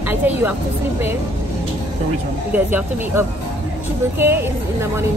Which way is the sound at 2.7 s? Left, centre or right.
Centre.